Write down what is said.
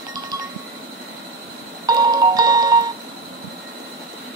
(no speech)